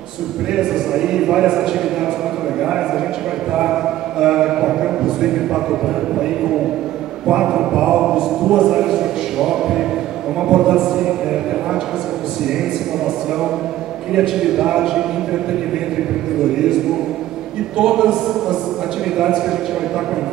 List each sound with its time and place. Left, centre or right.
0.5 s a man's voice: centre
14.1 s a man's voice: centre
17.7 s a man's voice: centre